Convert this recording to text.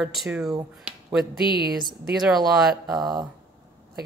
To with these are a lot, like